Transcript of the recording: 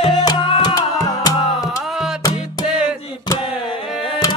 जीते जी पे।